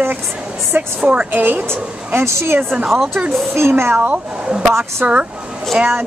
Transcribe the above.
648, and she is an altered female boxer, and